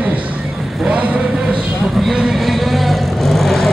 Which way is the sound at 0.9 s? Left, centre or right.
Right.